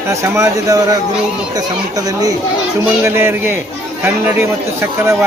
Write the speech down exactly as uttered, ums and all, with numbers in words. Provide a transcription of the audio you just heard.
ಸಮಾಜದವರ ಗುರು ಮುಖ ಸಮ್ಮುಖದಲ್ಲಿ ಸುಮಂಗಲಿಯರಿಗೆ ಕನ್ನಡಿ ಮತ್ತು ಚಕ್ರ.